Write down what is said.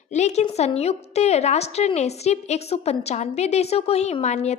लेकिन संयुक्त राष्ट्र ने सिर्फ 195 देशों को ही मान्यता।